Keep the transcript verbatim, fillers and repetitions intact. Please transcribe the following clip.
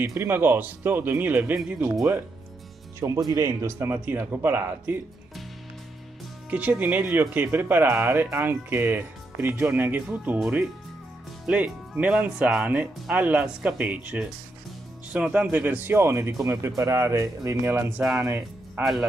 Primo agosto duemilaventidue, c'è un po' di vento stamattina a Cropalati. Che c'è di meglio che preparare anche per i giorni anche futuri le melanzane alla scapece. Ci sono tante versioni di come preparare le melanzane alla